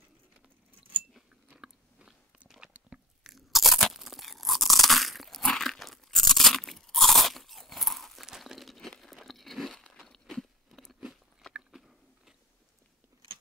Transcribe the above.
(no speech)